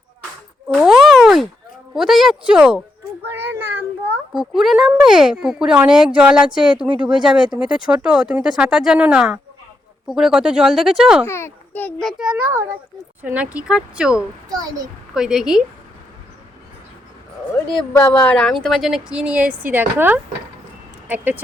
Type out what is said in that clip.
ওই কোথায় যাচ্ছ? পুকুরে নামবো। পুকুরে নামবে? পুকুরে অনেক জল আছে, তুমি ডুবে যাবে। তুমি তো ছোট, তুমি তো সাঁতার জানো না। পুকুরে কত জল দেখেছো? হ্যাঁ, দেখবে চলো। ওরা কি সোনা কি খাচ্ছো? চলে। কই দেখি। ওরে বাবা, আর আমি তোমার জন্য কি নিয়ে এসেছি দেখো, একটা।